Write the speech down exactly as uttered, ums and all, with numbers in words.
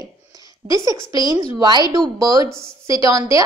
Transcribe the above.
This explains why do birds sit on their